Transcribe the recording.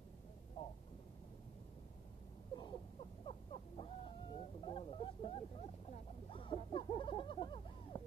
O. No to było lepsze.